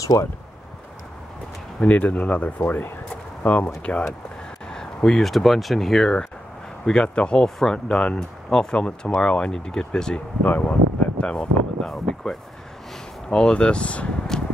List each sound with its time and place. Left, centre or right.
0.0 s speech: left
1.8 s speech: left
4.6 s speech: centre
6.9 s speech: centre
10.4 s a sound: left
11.2 s speech: centre
11.9 s speech: centre
14.3 s a sound: centre